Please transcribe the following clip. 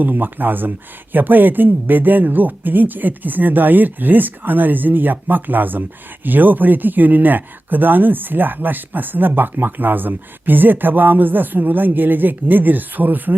Bulunmak lazım. Yapay etin beden, ruh, bilinç etkisine dair risk analizini yapmak lazım. Jeopolitik yönüne, gıdanın silahlaşmasına bakmak lazım. Bize tabağımızda sunulan gelecek nedir sorusunu